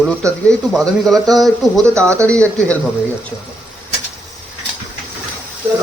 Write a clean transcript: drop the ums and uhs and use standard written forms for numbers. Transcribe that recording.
হলুদটা দিলে একটু বাদামি কালারটা একটু হতে তাড়াতাড়ি একটু হেল্প হবে, এই হচ্ছে ব্যাপার।